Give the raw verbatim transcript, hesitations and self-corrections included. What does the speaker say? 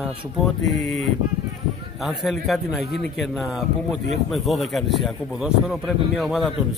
Σου πω ότι αν θέλει κάτι να γίνει και να πούμε ότι έχουμε δώδεκα νησιακό ποδόσφαιρο, πρέπει μια ομάδα από το νησί.